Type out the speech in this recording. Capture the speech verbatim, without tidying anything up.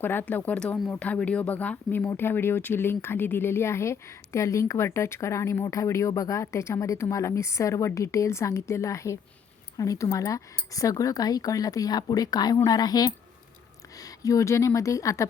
लवकरात लवकर जाऊन मोठा व्हिडिओ बघा. मी मोठ्या व्हिडिओची लिंक खाली दिलेली आहे, त्या लिंकवर टच करा आणि मोठा व्हिडिओ बघा. त्याच्यामध्ये तुम्हाला मी सर्व डिटेल सांगितलेलं आहे आणि तुम्हाला सगळं काही कळलं. तर यापुढे काय होणार आहे योजनेमध्ये आता.